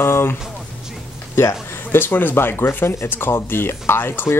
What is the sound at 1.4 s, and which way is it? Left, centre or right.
Speech, left.